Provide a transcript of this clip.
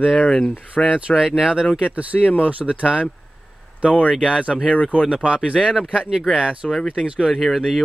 They're in France right now. They don't get to see them most of the time. Don't worry, guys, I'm here recording the poppies and I'm cutting your grass, so everything's good here in the